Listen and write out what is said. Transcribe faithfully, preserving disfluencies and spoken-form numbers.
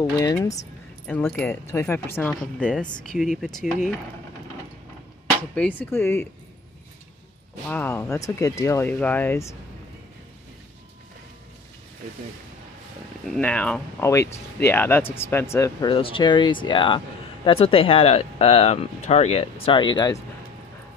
Wins. And look at twenty-five percent off of this cutie patootie. So basically, wow, that's a good deal, you guys. Now, oh wait, yeah, that's expensive for those cherries. Yeah, that's what they had at um, Target. Sorry, you guys.